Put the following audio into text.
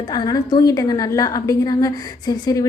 அதனால் தூங்கிட்டேங்க நல்லா அப்படிங்கிறாங்க. சரி சரி.